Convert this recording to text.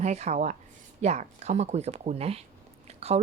ให้เขาอะอยากเข้ามาคุยกับคุณนะ เขา